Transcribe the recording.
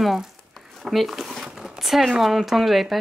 Mais tellement longtemps que j'avais pas